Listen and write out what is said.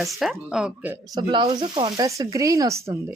Okay, so blouse contrast green వస్తుంది.